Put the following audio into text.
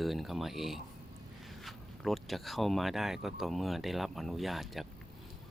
ดินเข้ามาเอง รถจะเข้ามาได้ก็ต่อเมื่อได้รับอนุญาตจาก